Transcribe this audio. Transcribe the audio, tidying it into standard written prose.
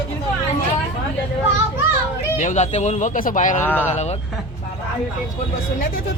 देव जाते म्हणून बघ कसं बाहेर आलं बघायला बघ. बसून नाही देत.